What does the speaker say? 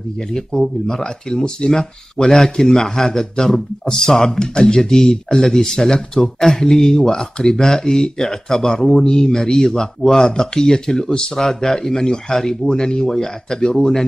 يليق بالمرأة المسلمة. ولكن مع هذا الدرب الصعب الجديد الذي سلكته، أهلي وأقربائي اعتبروني مريضة، وبقية الأسرة دائما يحاربونني ويعتبرونني.